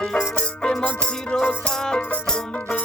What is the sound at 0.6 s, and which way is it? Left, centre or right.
Music, centre.